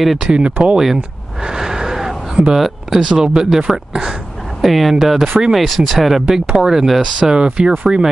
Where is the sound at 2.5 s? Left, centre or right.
Centre.